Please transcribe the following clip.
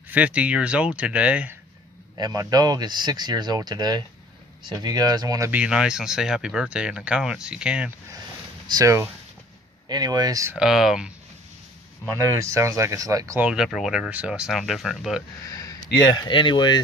50 years old today, and my dog is 6 years old today. So if you guys want to be nice and say happy birthday in the comments, you can. So anyways, my nose sounds like it's like clogged up or whatever, so I sound different. But yeah, anyways.